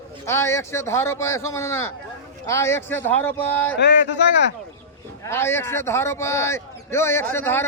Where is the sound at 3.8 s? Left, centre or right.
Left.